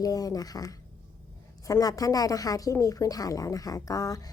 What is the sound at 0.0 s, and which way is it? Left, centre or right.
A woman's voice, left.